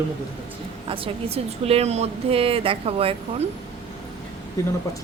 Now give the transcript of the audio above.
আচ্ছা, কিছু ঝুলের মধ্যে দেখাবো এখন। 3 আনা 5।